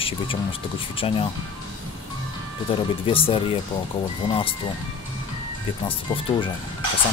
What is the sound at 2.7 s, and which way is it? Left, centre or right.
Speech, centre.